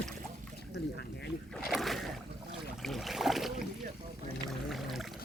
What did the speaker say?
ท่านหางแหอยู่